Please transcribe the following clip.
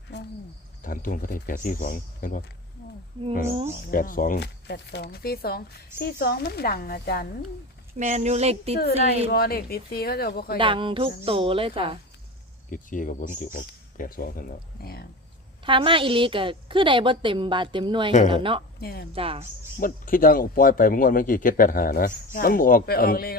ฐานตุ้งก็ได้842เห็นบ่ อืม 82 82 42 42มันดังอาจารย์ แมนอยู่เลขติด ซื้อได้ ซี บ่เลขติดซีเขาจะบ่ค่อย ดังทุกโตเลยจ้ะ ติด4กับผมสิออก82ซั่นเนาะ เนี่ย ถ้ามาอีหลีก็คือได้บ่เต็มบาทเต็มหน่วยหั้นแหล้วเนาะ เนี่ย จ้ะ มันคือจังปล่อยไปเมื่อวานเมื่อกี้785นะมันบ่ออก ไปออกเลข